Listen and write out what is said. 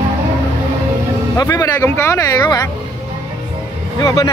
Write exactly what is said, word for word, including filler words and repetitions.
Ở phía bên đây cũng có nè các bạn. Nhưng mà bên này.